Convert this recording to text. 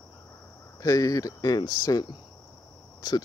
Paid and sent to.